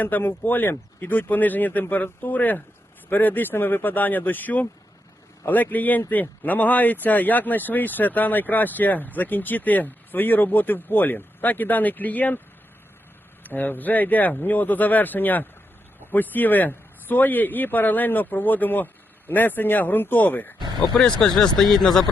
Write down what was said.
Клієнтами в полі йдуть понижені температури з періодичними випадання дощу. Але клієнти намагаються якнайшвидше та найкраще закінчити свої роботи в полі. Так і даний клієнт вже йде в нього до завершення посіви сої і паралельно проводимо внесення ґрунтових. Оприскувач вже стоїть на заправці.